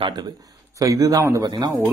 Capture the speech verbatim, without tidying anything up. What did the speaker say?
காட்டுது. ஸோ இதுதான் வந்து பார்த்தீங்கன்னா ஒரு.